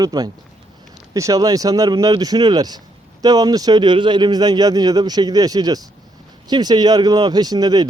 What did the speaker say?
Unutmayın. İnşallah insanlar bunları düşünürler. Devamlı söylüyoruz. Elimizden geldiğince de bu şekilde yaşayacağız. Kimseyi yargılama peşinde değiliz.